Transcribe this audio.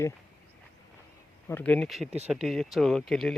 Organic शेतीसाठी एक चळवळ केलेली.